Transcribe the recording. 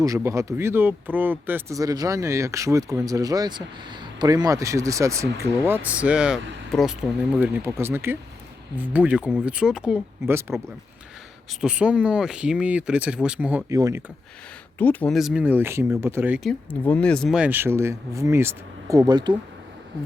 Дуже багато відео про тести заряджання, як швидко він заряджається. Приймати 67 кВт — це просто неймовірні показники в будь-якому відсотку без проблем. Стосовно хімії 38-го Іоніка. Тут вони змінили хімію батарейки, вони зменшили вміст кобальту.